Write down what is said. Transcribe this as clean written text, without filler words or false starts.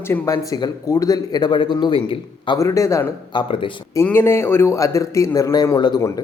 ചിമ്പാൻസികൾ കൂടുതൽ ഇടപഴകുന്നുവെങ്കിൽ അവരുടേതാണ് ആ പ്രദേശം. ഇങ്ങനെ ഒരു അതിർത്തി നിർണയമുള്ളതുകൊണ്ട്.